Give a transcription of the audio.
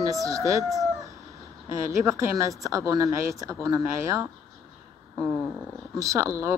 الناس جداد اللي باقي ما تابونا معايا تابونا معايا، وان شاء الله.